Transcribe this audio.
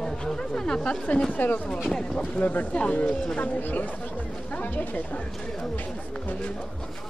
Wezmę na tacce, niech se rozłożę. Chlebek. Gdzie te?